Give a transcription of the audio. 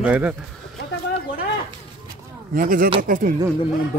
होइन। यहाँको जात्रा कस्तो हुन्छ?